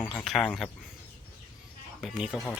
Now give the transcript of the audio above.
ข้างๆครับ แบบนี้ก็พอ